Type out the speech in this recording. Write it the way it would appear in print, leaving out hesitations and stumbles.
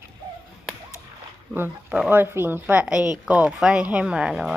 ป้าอ้อยฟิงไฟไอ้ก่อไฟให้หมาน้อย